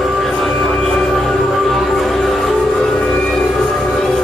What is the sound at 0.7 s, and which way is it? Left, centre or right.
Music, centre.